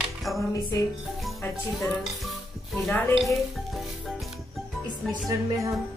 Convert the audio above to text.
अब हम इसे अच्छी तरह मिला लेंगे। इस मिश्रण में हम